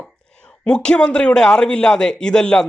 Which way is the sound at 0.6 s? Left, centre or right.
Centre.